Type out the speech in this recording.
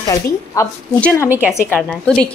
कर दी। अब पूजन हमें कैसे करना है तो देखिए।